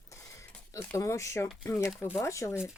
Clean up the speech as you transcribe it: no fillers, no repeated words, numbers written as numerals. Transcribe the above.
Тому що, як ви бачили,